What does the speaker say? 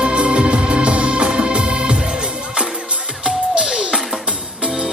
(no speech)